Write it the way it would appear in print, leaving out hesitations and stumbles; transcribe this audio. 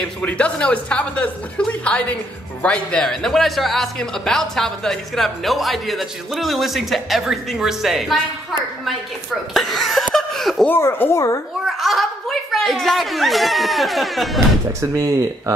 So what he doesn't know is Tabitha is literally hiding right there. And then when I start asking him about Tabitha, he's going to have no idea that she's literally listening to everything we're saying. My heart might get broken. Or I'll have a boyfriend. Exactly. He texted me